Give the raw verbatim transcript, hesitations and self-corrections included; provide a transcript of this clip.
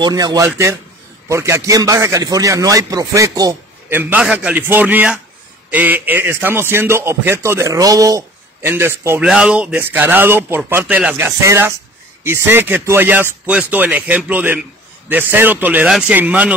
California, Walter, porque aquí en Baja California no hay Profeco. En Baja California eh, eh, estamos siendo objeto de robo en despoblado, descarado por parte de las gaseras, y sé que tú hayas puesto el ejemplo de, de cero tolerancia y mano.